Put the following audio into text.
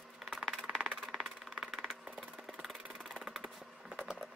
(no speech)